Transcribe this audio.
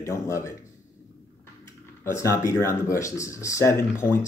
Don't love it. Let's not beat around the bush. This is a 7.7.